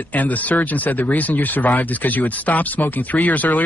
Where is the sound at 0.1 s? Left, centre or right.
Left.